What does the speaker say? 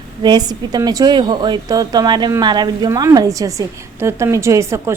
Recipe તમે જોઈ હોય તો તમારે મારા વિડીયોમાં મળી જશે, તો તમે જોઈ શકો.